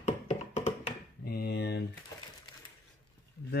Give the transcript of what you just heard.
And